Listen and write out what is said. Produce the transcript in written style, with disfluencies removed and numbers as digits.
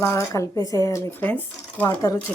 బాగా కలిపేసేయాలి friends. Water.